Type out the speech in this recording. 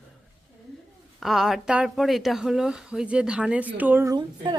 আর তারপর এটা হলো ওই যে ধানের স্টোর রুম।